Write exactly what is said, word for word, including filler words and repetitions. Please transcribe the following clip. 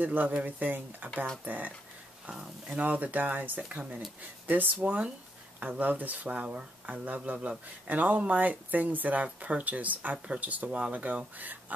Did love everything about that, um, and all the dies that come in it. This one, I love this flower. I love, love, love. And all of my things that I've purchased, I purchased a while ago.